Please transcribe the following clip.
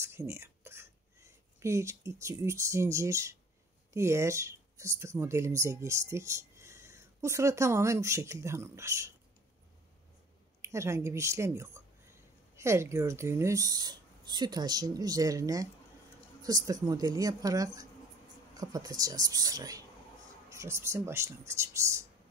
Sık iğne yaptık. 1, 2, 3 zincir. Diğer fıstık modelimize geçtik. Bu sıra tamamen bu şekilde hanımlar. Herhangi bir işlem yok. Her gördüğünüz sütaşın üzerine fıstık modeli yaparak kapatacağız bu sırayı. Şurası bizim başlangıcımız.